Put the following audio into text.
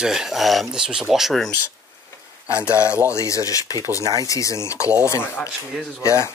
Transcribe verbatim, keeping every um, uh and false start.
Um, this was the washrooms, and uh, a lot of these are just people's nighties and clothing. Oh, it actually is as well. Yeah.